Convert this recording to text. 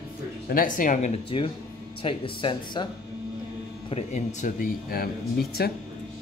The next thing I'm going to do, take the sensor, put it into the meter.